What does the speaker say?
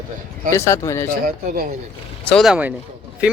हे 7 महिन्याचे? 14 महिने. 14 महिने.